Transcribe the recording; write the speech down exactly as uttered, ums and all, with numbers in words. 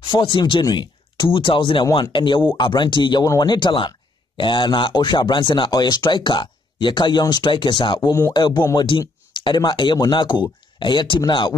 fourteenth January two thousand one ɛna yɛwɔ aberanteɛ, yɛwɔ no wɔ Netherlands. Ɛɛ na ɔhwɛ aberanteɛ no a, ɔyɛ striker. Yɛka young strikers a wɔn ɛrebɔ mmɔden ɛde ma ɛyɛ Monaco, ɛyɛ team no a.